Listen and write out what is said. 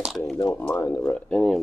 Actually, don't mind any of